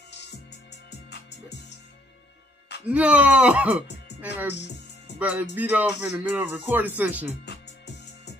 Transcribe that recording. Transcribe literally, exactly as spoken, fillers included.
No! Man, I about to beat off in the middle of a recording session.